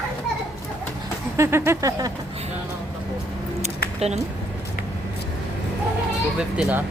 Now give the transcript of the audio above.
Ito naman. 250 na.